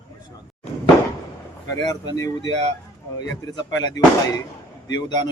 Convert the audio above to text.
खऱ्या अर्थाने उद्या यात्रेचा पहिला दिवस आहे. देवदान.